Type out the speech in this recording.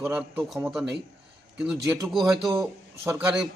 করার তো ক্ষমতা নেই, কিন্তু যেটুকু হয়তো সরকারের।